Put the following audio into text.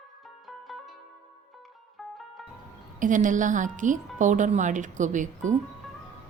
ಇದನ್ನೆಲ್ಲ ಹಾಕಿ ಪೌಡರ್ ಮಾಡಿಟ್ಕೋಬೇಕು.